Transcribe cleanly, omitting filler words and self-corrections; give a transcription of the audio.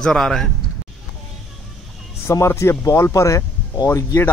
नजर आ रहे हैं। समर्थ ये बॉल पर है और ये।